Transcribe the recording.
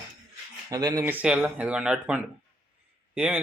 అదెందుకు మిస్ చేయాలా? ఇదిగోండి అరటిపండు. ఏమి.